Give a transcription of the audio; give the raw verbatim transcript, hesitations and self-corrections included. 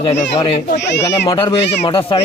পরে এখানে motor বয়েছে, motor.